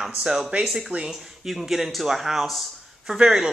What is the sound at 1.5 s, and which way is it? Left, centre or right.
A man's voice, centre.